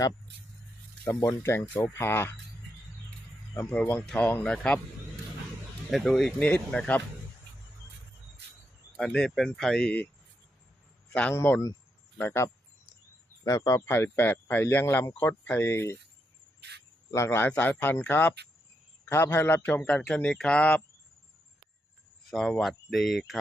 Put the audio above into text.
ครับ ตำบลแก่งโสภา อำเภอวังทองนะครับ ให้ดูอีกนิดนะครับ อันนี้เป็นไผ่ สางมนนะครับ แล้วก็ไผ่แปลกไผ่เลี้ยงลำคดไผ่ หลากหลายสายพันธุ์ครับ ครับให้รับชมกันแค่นี้ครับ สวัสดีครับ